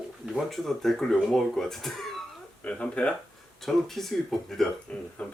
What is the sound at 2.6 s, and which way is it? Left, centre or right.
Speech, centre.